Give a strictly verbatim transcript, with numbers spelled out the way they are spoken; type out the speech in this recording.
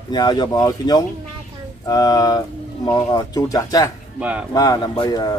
ផ្ញើយកមកឲ្យខ្ញុំអឺមកជូនចាស់ចាស់ បាទ បាទដើម្បី។